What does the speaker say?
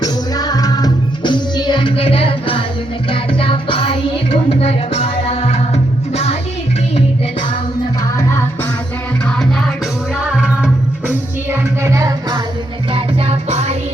डोळा, उंची अंगड घालून त्याच्या पायी घुंगरवाळा. लाली पीठ लावून बाळा काजळ घाला डोळा, उंची अंगड घालून त्याच्या पायी.